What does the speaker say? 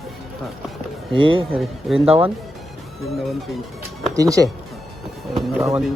ही Vrindavan. Vrindavan 300. 300 Vrindavan.